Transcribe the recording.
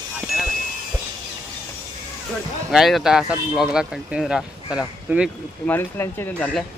Guys, आता असाच ब्लॉगला continue राहा. चला, तुम्ही माणूस झाले.